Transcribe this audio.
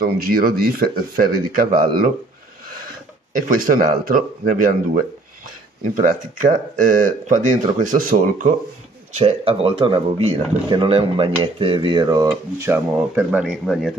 Un giro di ferri di cavallo e questo è un altro, ne abbiamo due. In pratica qua dentro questo solco c'è a volte una bobina, perché non è un magnete vero, diciamo, permanente, magnete.